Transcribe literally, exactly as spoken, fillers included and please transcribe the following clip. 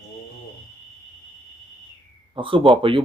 เอาคือบอกไปอยู่